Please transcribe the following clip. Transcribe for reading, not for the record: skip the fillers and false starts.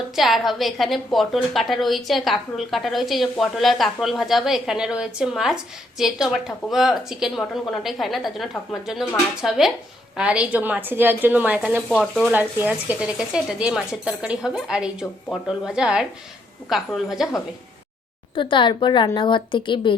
হচ্ছে। আর হবে এখানে পটল কাটা রয়েছে আর কাঁকরোল কাটা রয়েছে। এই যে পটল আর কাঁকরোল ভাজা হবে। এখানে রয়েছে মাছ, যেহেতু আমার ঠাকুমা চিকেন মটন কোনোটাই খায় না, তার জন্য ঠাকুমার জন্য মাছ হবে। আর এই যে মাছে দেওয়ার জন্য মা এখানে পটল আর পেঁয়াজ কেটে রেখেছে, এটা দিয়ে মাছের তরকারি হবে। আর এই যে পটল ভাজা আর কাঁকরোল ভাজা হবে। তো তারপর রান্নাঘর থেকে।